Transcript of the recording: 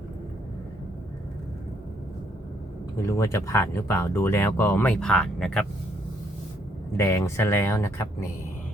ไม่รู้ว่าจะผ่านหรือเปล่าดูแล้วก็ไม่ผ่านนะครับ แดงซะแล้วนะครับนี่